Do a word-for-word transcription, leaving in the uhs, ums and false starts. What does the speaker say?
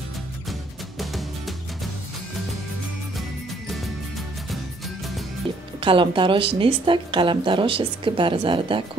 قلم تراش نیست، قلم تراش است که بر زردک.